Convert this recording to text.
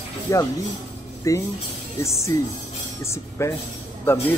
E ali tem esse pé da mesa.